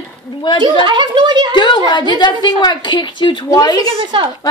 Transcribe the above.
Dude, I have no idea how Dude, when I did that thing where I kicked you twice. Let me figure this out.